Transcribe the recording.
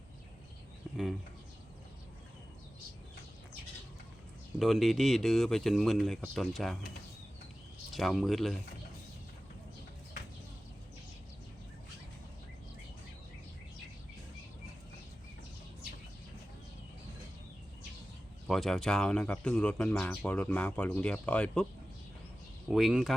โดนดีดี้ดื้อไปจนมึนเลยครับตอนเช้า เช้ามืดเลย พอเช้าๆนะครับตึงรถมันมาพอรถมาพอลุงเดียปล่อยปุ๊บ วิ่งเข้า